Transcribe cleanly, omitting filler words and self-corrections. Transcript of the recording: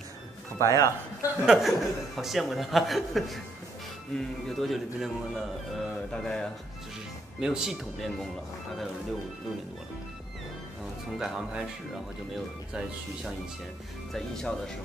好白啊，好羡慕他。有多久没练功了？大概就是没有系统练功了，大概有六年多了。从改行开始，然后就没有再去像以前在艺校的时候。